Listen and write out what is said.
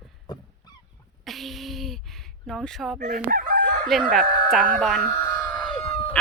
เอ้ยน้องชอบเล่น เล่นแบบ jump ball.